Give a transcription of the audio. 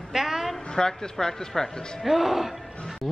Bad. Practice, practice, practice.